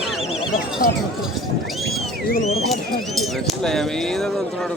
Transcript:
మీద తోలుతున్నాడు.